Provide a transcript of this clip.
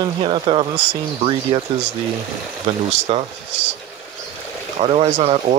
In here that I haven't seen breed yet is the Venustas. Otherwise than that, all